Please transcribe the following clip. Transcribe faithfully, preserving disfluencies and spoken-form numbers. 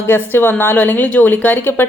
Guest വന്നാലോ അല്ലെങ്കിൽ ജോലിക്കാരിക്ക്.